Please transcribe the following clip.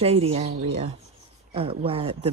Shady area where the